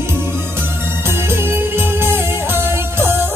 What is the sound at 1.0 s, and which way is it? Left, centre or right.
Music, right.